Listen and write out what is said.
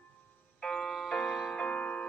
(no speech)